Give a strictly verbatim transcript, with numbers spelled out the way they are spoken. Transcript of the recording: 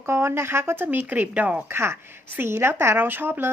กรณ์นะคะก็จะมีกลีบดอกค่ะ สีแล้วแต่เราชอบเลย